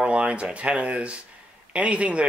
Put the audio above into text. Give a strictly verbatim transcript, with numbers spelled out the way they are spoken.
lines, antennas, anything that